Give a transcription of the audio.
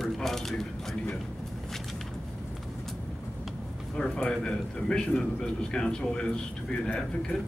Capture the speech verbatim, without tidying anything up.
Very positive idea. Clarify that the mission of the Business Council is to be an advocate.